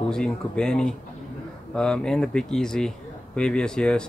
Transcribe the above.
Busi Ncobeni, and the Big Easy previous years.